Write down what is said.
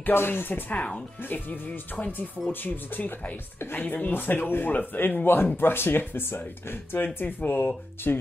Going to town if you've used 24 tubes of toothpaste and you've eaten all of them. In one brushing episode, 24 tubes.